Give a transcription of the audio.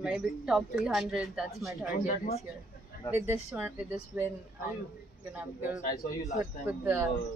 Maybe top 300, that's my target this year. With this win, I'm gonna put the